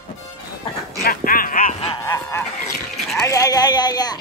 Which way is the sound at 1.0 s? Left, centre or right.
Left.